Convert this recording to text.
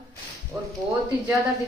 और बहुत ही ज्यादा।